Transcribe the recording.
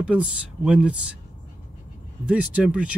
Happens when it's this temperature.